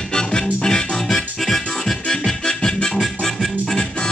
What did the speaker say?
(no speech)